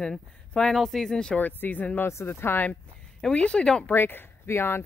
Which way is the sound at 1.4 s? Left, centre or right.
Left.